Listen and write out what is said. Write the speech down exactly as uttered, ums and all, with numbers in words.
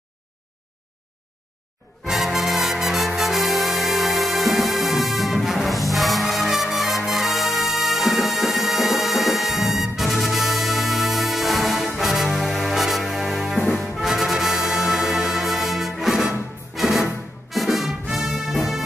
(no speech)